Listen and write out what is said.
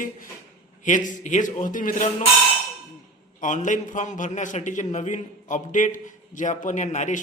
हेच होते मित्रांनो ऑनलाईन फॉर्म भरण्यासाठीचे नवीन अपडेट, जे आपण या नारी.